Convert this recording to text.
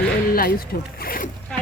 Livestock.